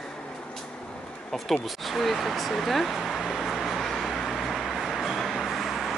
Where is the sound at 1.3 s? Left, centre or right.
Centre.